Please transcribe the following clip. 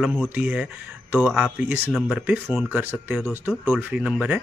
होती है तो आप इस नंबर पे फ़ोन कर सकते हो दोस्तों, toll free number है।